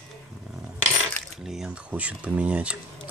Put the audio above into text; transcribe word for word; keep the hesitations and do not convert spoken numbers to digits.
Клиент хочет поменять.